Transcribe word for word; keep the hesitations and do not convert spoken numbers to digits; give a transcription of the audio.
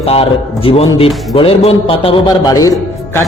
তার জীবনদীপ গড়ের বন পাতা বাবার বাড়ির।